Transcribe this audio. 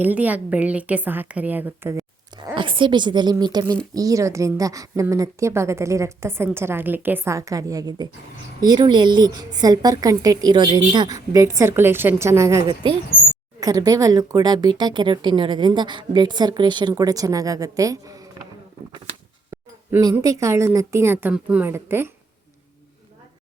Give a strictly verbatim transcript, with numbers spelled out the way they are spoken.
ಹೆಲ್ದಿಯಾಗಿ ಬೆಳಲಿಕ್ಕೆ ಸಹಕಾರಿಯಾಗುತ್ತದೆ. ಅಗಸೆ ಬೀಜದಲ್ಲಿ ವಿಟಮಿನ್ ಇ ಇರೋದ್ರಿಂದ ನಮ್ಮ ನತ್ತಿಯ ಭಾಗದಲ್ಲಿ ರಕ್ತ ಸಂಚಾರ ಆಗಲಿಕ್ಕೆ ಸಹಕಾರಿಯಾಗಿದೆ. ಈರುಳ್ಳಿಯಲ್ಲಿ ಸಲ್ಫರ್ ಕಂಟೆಂಟ್ ಇರೋದ್ರಿಂದ ಬ್ಲಡ್ ಸರ್ಕ್ಯುಲೇಷನ್ ಚೆನ್ನಾಗಾಗುತ್ತೆ. ಕರಿಬೇವಲ್ಲೂ ಕೂಡ ಬೀಟಾ ಕೆರೋಟಿನ್ ಇರೋದ್ರಿಂದ ಬ್ಲಡ್ ಸರ್ಕ್ಯುಲೇಷನ್ ಕೂಡ ಚೆನ್ನಾಗಾಗುತ್ತೆ. ಮೆಂತೆಕಾಳು ನತ್ತಿನ ತಂಪು ಮಾಡುತ್ತೆ.